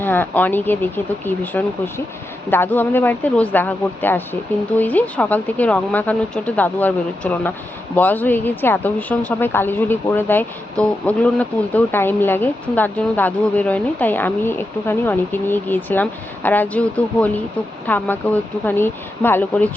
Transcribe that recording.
হ্যাঁ, অনিকে দেখে তো কি ভীষণ খুশি। দাদু আমাদের বাড়িতে রোজ দেখা করতে আসে, কিন্তু ওই যে সকাল থেকে রং মাখানোর চোটে দাদু আর বেরোচ্ছিল না। বয়স হয়ে গেছে, এত ভীষণ সবাই কালিঝুলি করে দেয়, তো ওগুলো না তুলতেও টাইম লাগে, তার জন্য দাদুও বেরোয়নি। তাই আমি একটুখানি অনেকে নিয়ে গিয়েছিলাম। আর আজ যেহেতু হোলি, তো ঠাম্মাকেও একটুখানি ভালো করে।